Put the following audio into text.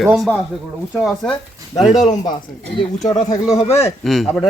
লম্বা আছে গরু, উঁচা আছে, দাড়িটাও লম্বা আছে। এই যে উঁচাটা থাকলে হবে, আবার।